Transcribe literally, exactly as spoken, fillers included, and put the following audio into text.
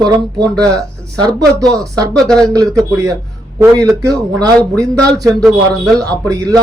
போன்ற சர்ப சர்ப கிரகங்கள் இருக்கக்கூடிய கோயிலுக்கு உங்களால் முடிந்தால் சென்று வாருங்கள். அப்படி இல்லா.